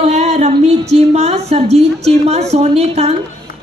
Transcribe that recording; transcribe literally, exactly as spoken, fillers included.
है रम्मी चीमा, सरजीत चीमा, सोनी कंग।